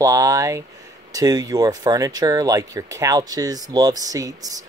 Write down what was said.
Apply to your furniture, like your couches, love seats,